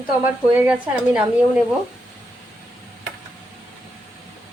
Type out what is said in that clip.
তো আমার হয়ে গেছে, আর আমি নামিয়েও নেব।